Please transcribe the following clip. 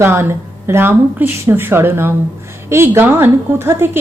গান রামকৃষ্ণ শরণম। এই গান কোথা থেকে?